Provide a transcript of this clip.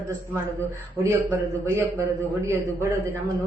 ಜಬರ್ದಸ್ತ್ ಮಾಡೋದು, ಹೊಡಿಯೋಕ್ ಬರೋದು, ಬೈಯೋಕ್ ಬರೋದು, ಹೊಡಿಯೋದು, ಬಡೋದು, ನಮ್ಮನ್ನು.